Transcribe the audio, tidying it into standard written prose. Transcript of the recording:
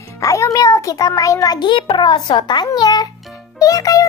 Ayo Mil, kita main lagi perosotannya. Iya Kayu.